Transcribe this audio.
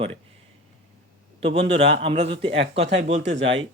করে। তো বন্ধুরা, আমরা যদি এক কথায় বলতে যাই,